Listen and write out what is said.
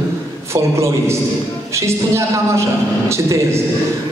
folclorist. Și spunea cam așa, citez.